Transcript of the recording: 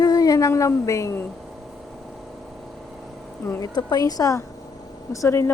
Yan ang lambing. Ito pa isa. Gusto rin.